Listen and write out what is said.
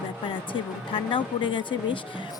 ব্যাপার আছে এবং ঠান্ডাও পড়ে গেছে বেশ।